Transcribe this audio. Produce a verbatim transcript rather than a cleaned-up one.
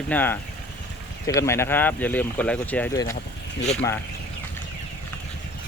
ลิปหน้า เจอกันใหม่นะครับ อย่าลืมกดไลค์กดแชร์ให้ด้วยนะครับ มีรถมา